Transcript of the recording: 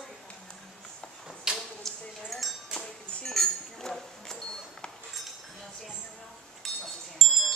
Will's gonna stay there. Nobody can see. Here, Will, come sit here. You wanna stand here, Will? He wants to stand here.